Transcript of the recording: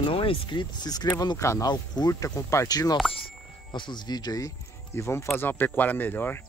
Não é inscrito, se inscreva no canal, curta, compartilhe nossos vídeos aí. E vamos fazer uma pecuária melhor.